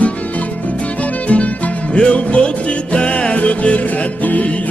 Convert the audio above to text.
Eu vou te dar o derradeiro.